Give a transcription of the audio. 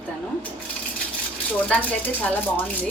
చూడడానికి అయితే చాలా బాగుంది.